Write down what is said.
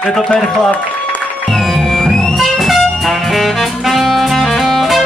Je to ten chlap.